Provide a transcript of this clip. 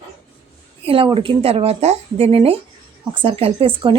ఇలా ఉడికిన తర్వాత దీనిని ఒకసారి కలిపేసుకొని.